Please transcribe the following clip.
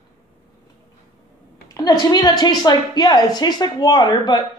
Now, to me, that tastes like, yeah, it tastes like water, but